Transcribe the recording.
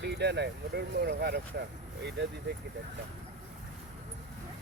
এইটা নাই, মোটর মনে হয় আরেকটা, এইটা দিছে কি একটা।